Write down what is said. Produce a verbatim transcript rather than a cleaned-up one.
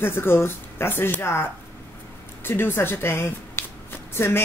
Pentacles. That's his job, to do such a thing. To